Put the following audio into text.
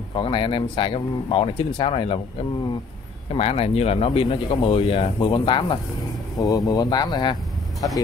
Còn cái này anh em xài cái bộ này 906 này là một cái mã này như là nó pin nó chỉ có 10 10V8 thôi, 10V8 thôi ha, hết pin.